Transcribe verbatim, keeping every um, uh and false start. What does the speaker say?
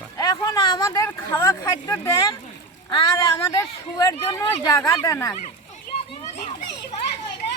এখন আমাদের খাওয়া খাদ্য দেন আর আমাদের শুয়ের জন্য জায়গা দেন আগে।